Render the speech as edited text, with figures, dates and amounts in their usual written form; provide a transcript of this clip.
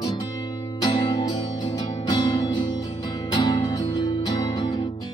(no speech)